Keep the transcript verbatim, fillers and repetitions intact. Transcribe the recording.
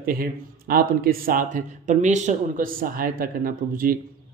हैं, आप उनके साथ हैं। परमेश्वर उनको सहायता करना प्रभु जी।